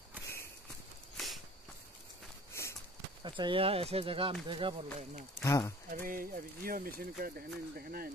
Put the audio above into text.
अच्छा, यह ऐसे जगह हम देखा बोल रहे हैं ना। हाँ। अभी जियो मशीन का देखना है।